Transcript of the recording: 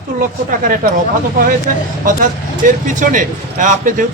লক্ষ টাকার একটা রফা দফা হয়েছে। অর্থাৎ এর পিছনে আপনি যেহেতু